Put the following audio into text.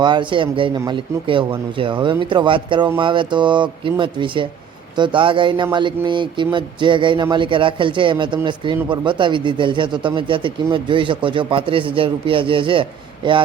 વાર છે એમ ગાયના માલિકનું કહેવાનું છે. હવે મિત્રો, વાત કરવામાં આવે તો કિંમત વિશે, તો આ ગાયના માલિકની કિંમત જે ગાયના માલિકે રાખેલ છે એ મેં તમને સ્ક્રીન ઉપર બતાવી દીધેલ છે, તો તમે ત્યાંથી કિંમત જોઈ શકો છો. 35,000 રૂપિયા જે છે એ આ.